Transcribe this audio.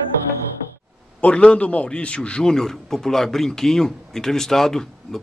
Orlando Maurício Júnior, popular Brinquinho, entrevistado no